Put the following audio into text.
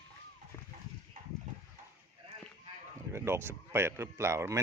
ดอก 18 หรือเปล่าไม่